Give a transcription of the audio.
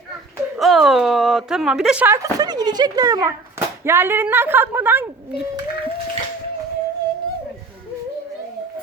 Oo, tamam. Bir de şarkı söyle, gidecekler ama. Yerlerinden kalkmadan.